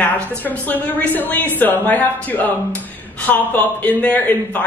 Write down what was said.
This from Sloomoo recently, so I might have to hop up in there and buy